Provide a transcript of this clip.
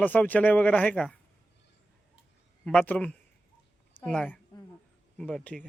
शौचालय वगैरे आहे का? बाथरूम नाही. बरं, ठीक आहे.